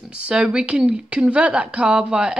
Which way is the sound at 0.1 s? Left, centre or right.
Centre.